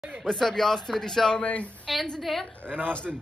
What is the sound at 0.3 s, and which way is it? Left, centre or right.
Speech, centre.